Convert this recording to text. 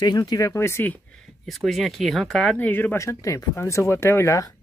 Se não tiver com esse coisinha aqui arrancado, ele dura bastante tempo. Falando isso, eu vou até olhar.